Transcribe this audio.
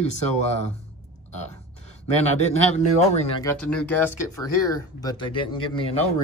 So, man, I didn't have a new O-ring. I got the new gasket for here, but they didn't give me an O-ring.